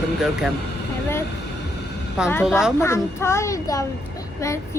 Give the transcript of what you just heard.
Görkem. Evet. Pantol almadım. Pantol da belki.